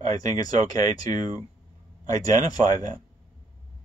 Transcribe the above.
I think it's okay to identify them.